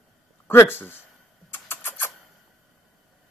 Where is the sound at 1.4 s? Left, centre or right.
Left.